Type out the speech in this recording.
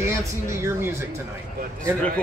Dancing to your music tonight. And